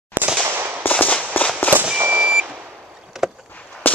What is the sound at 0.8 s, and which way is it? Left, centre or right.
Firecracker, left.